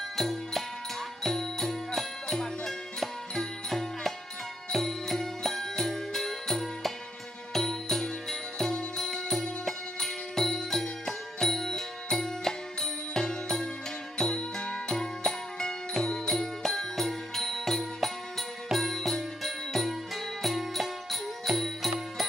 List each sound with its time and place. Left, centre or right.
0.1 s music: centre